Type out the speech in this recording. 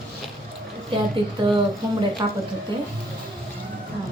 त्या तिथं कोंबड्या कापत होते.